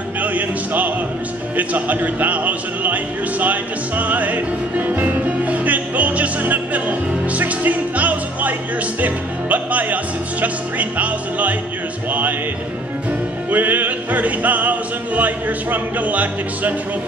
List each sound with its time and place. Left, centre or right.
0.2 s music: right
1.6 s a sound: right
9.0 s music: right
13.5 s music: right